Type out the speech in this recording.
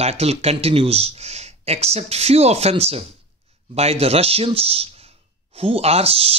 Battle continues, except few offensive by the Russians who are